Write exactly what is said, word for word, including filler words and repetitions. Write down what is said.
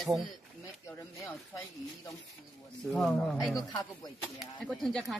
是没有人没有穿雨衣，拢失温，啊，伊阁跤阁袂行。啊，阁褪只跤。